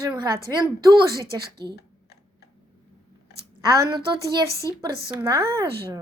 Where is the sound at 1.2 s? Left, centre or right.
Right.